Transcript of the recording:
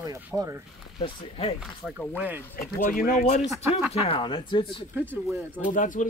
A putter. That's, hey, it's like a wedge. Well, you know what? It's Tubetown. It's a pitching wedge. Well, that's what.